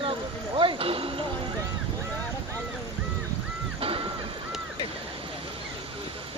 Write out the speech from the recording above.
ஓய்.